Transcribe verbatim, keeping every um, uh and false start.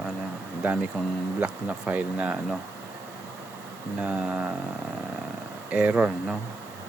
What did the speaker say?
Ano, dami kong black na file na ano na error, no?